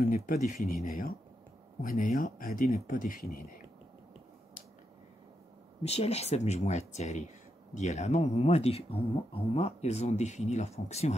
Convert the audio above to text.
N'est pas définie هنايا، وهنايا هادي n'est pas définie هنايا. ماشي على حسب مجموعة التعريف ديالها، non، هما ils ont défini la fonction.